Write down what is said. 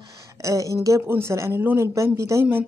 إنجاب أنثى، لأن اللون البامبي دايما.